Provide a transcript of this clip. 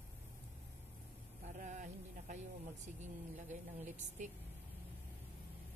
Para hindi na kayo magsiging lagay ng lipstick.